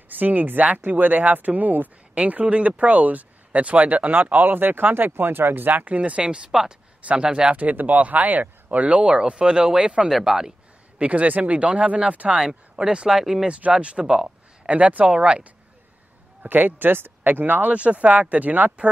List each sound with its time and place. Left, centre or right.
0.1 s speech: right
6.5 s speech: centre
7.5 s speech: right; by 10.5 s centre
11.0 s speech: right
12.4 s speech: centre
13.5 s speech: right
14.0 s speech: centre
14.7 s speech: right
16.4 s speech: right
17.7 s speech: right